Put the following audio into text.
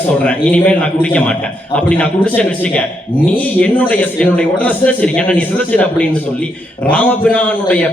சொல்றேன், இனிமேல் நான் குடிக்க மாட்டேன். அப்படி நான் குடிச்சேன்னு வச்சுக்க, நீ என்னுடைய உடலை சிதைச்சிரு, என்ன நீ சிதைச்சிரு அப்படின்னு சொல்லி ராமபிரானுடைய